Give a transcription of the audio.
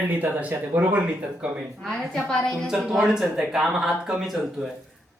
लिहितात अशा ते बरोबर लिहितात कमेंट. आळच्या पारायण. तुमचं तोंड चालतंय काम, हात कमी चालतोय.